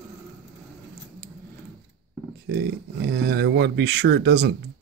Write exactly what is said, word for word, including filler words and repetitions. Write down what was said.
Okay, and I want to be sure it doesn't